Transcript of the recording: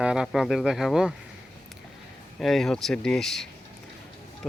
আর আপনাদের দেখাবো। এই হচ্ছে ডিশ। তো।